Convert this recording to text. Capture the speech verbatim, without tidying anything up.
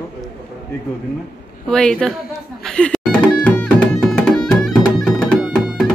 एक दो दिन में। वही तो।